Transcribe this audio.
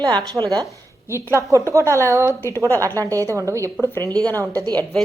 యాక్చువల్గా ఇట్లా కొట్టుకోవటాలు తిట్టుకోవటాలు అట్లాంటివి అయితే ఉండవు, ఎప్పుడు ఫ్రెండ్లీగానే ఉంటుంది. అడ్వైజ్.